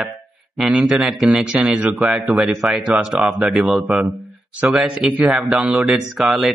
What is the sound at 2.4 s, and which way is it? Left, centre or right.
Speech, centre.